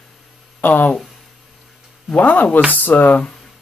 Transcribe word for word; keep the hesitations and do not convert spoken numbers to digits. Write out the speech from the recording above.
Uh, while I was uh,